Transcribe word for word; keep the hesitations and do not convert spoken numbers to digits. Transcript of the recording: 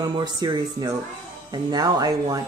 On a more serious note, and now I want